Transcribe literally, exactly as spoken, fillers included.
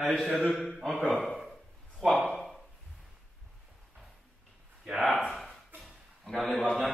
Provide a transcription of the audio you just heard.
Allez, je suis à deux. Encore. trois. quatre. On garde les bras bien.